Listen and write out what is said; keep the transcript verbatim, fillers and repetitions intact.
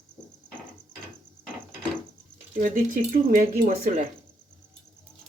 এবার দিচ্ছি একটু ম্যাগি মশলা।